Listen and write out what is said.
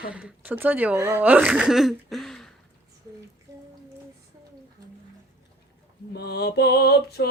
천천히 먹어. 지금 이 순간. 마법처럼.